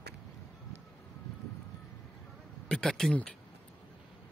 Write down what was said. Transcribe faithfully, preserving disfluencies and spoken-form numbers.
Peter King.